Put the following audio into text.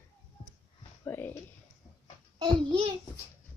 Wait. Elliot.